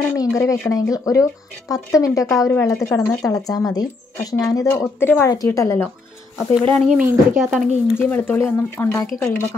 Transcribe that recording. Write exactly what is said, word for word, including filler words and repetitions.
മീൻകറി വെക്കണമെങ്കിൽ ഒരു പത്ത് മിനിറ്റൊക്കെ ആ ഒരു വെള്ളത്തിൽ കിടന്ന് തിളച്ചാൽ മതി. പക്ഷെ ഞാനിത് ഒത്തിരി വഴറ്റിയിട്ടല്ലല്ലോ. അപ്പോൾ ഇവിടെ ആണെങ്കിൽ മീൻകറിക്കകത്താണെങ്കിൽ ഇഞ്ചിയും വെളുത്തുള്ളിയും ഒന്നും ഉണ്ടാക്കി കഴിയുമ്പോൾ.